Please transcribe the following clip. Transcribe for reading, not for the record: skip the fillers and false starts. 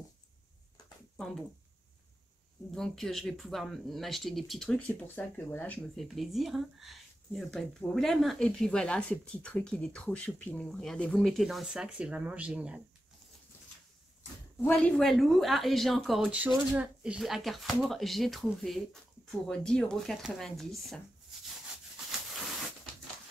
En bon. Donc, je vais pouvoir m'acheter des petits trucs. C'est pour ça que voilà, je me fais plaisir. Hein. Il n'y a pas de problème. Hein. Et puis voilà, ce petit truc, il est trop choupinou. Regardez, vous le mettez dans le sac, c'est vraiment génial. Voilà, voilou. Ah, et j'ai encore autre chose. À Carrefour, j'ai trouvé pour 10,90 €.